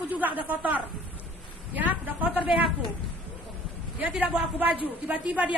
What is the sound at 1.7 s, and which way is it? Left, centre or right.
Speech, right.